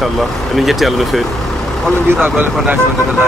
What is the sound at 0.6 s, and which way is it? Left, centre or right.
Speech, centre.